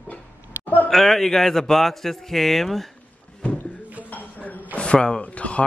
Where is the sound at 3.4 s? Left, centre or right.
Left.